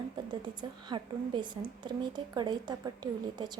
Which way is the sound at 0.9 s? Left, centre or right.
Centre.